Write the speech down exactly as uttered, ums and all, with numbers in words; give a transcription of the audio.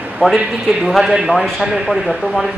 পরের দিকে দু হাজার নয় সালের পরে যত মানুষ।